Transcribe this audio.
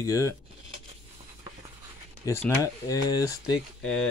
Good. It's not as thick as.